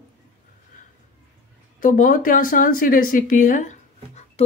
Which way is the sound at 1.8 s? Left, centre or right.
Left.